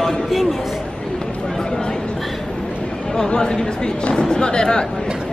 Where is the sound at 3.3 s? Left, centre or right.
Left.